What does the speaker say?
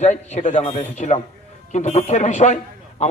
যায় সেটা জানাতে এসেছিলাম। কিন্তু দুঃখের বিষয়,